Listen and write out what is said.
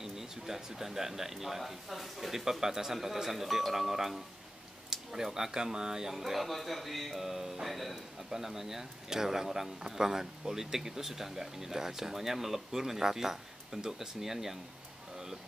Ini sudah ndak ini lagi. Jadi perbatasan-batasan, jadi orang-orang reog agama, yang reog apa namanya, yang Jawa, orang-orang abangan. Politik itu sudah nggak ini lagi. Nggak ada. Semuanya melebur menjadi Rata. Bentuk kesenian yang lebih.